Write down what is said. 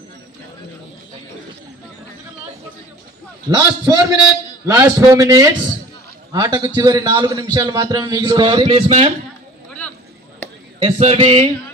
Last 4 minutes. Last 4 minutes. ఆటకు చివరి 4 నిమిషాలు మాత్రమే మిగిలి. Score please ma'am. SRV.